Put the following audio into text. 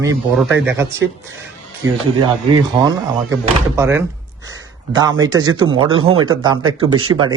আমি বড়টাই দেখাচ্ছি, কেউ যদি আগ্রহী হন আমাকে বলতে পারেন। দাম, এটা যেহেতু মডেল হোম, এটার দামটা একটু বেশি বাড়ে।